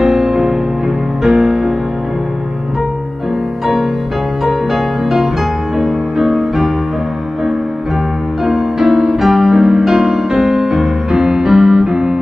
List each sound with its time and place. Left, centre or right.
0.0 s music: centre
4.5 s music: centre
8.5 s music: centre